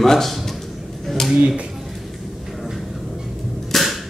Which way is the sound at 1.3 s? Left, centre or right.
Right.